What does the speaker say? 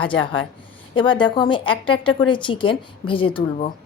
ভাজা হয়। এবার দেখো আমি একটা একটা করে চিকেন ভেজে তুলব।